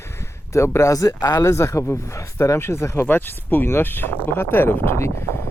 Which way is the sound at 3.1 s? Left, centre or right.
Left.